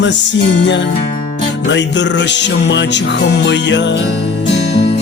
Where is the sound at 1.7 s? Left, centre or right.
Left.